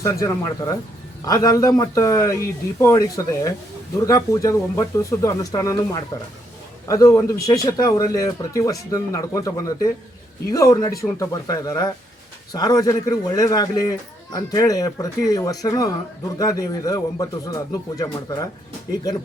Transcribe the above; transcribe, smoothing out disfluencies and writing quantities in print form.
ವಿಸರ್ಜನೆ ಮಾಡ್ತಾರೆ. ಅದಲ್ದೆ ಮತ್ತು ಈ ದೀಪಾವಳಿಗೆ ಸದೇ ದುರ್ಗಾ ಪೂಜೆದ 9 ದಿವಸದ್ದು ಅನುಷ್ಠಾನನೂ ಮಾಡ್ತಾರೆ. ಅದು ಒಂದು ವಿಶೇಷತೆ ಅವರಲ್ಲಿ ಪ್ರತಿ ವರ್ಷದಿಂದ ನಡ್ಕೊತ ಬಂದೈತಿ. ಈಗ ಅವ್ರು ನಡೆಸ್ಕೊಂತ ಬರ್ತಾ ಇದ್ದಾರೆ. ಸಾರ್ವಜನಿಕರಿಗೆ ಒಳ್ಳೇದಾಗಲಿ ಅಂಥೇಳಿ ಪ್ರತಿ ವರ್ಷವೂ ದುರ್ಗಾದೇವಿದ 9 ದಿವಸದ ಅದನ್ನು ಪೂಜೆ ಮಾಡ್ತಾರೆ. ಈ ಗಣಪ.